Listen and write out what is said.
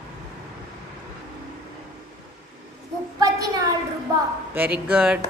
34 ரூபாய். Very good.